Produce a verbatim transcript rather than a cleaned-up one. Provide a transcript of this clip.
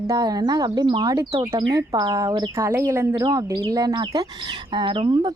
ஆகலைன்னா அப்படியே மாடி தோட்டமே ப ஒரு களை இழந்துரும். அப்படி இல்லைனாக்க ரொம்ப.